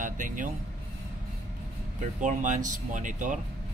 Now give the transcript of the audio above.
Natin yung performance monitor.